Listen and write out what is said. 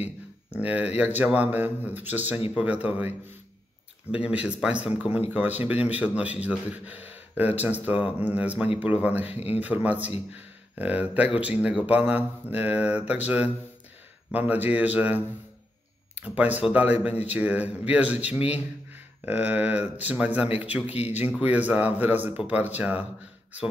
Jak działamy w przestrzeni powiatowej. Będziemy się z Państwem komunikować, nie będziemy się odnosić do tych często zmanipulowanych informacji tego czy innego pana. Także mam nadzieję, że Państwo dalej będziecie wierzyć mi, trzymać za mnie kciuki. Dziękuję za wyrazy poparcia.